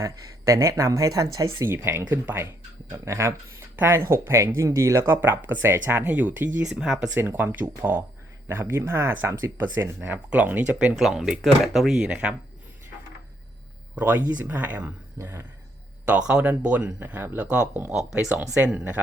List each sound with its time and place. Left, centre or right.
0.0 s speech: right
1.5 s speech: right
2.9 s speech: right
5.1 s speech: right
6.6 s speech: centre
7.2 s speech: right
10.9 s speech: centre
12.0 s speech: centre
13.9 s speech: centre
16.0 s speech: centre